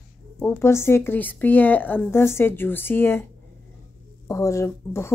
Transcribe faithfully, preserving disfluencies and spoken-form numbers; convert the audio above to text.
ऊपर से क्रिस्पी है, अंदर से जूसी है और बहुत।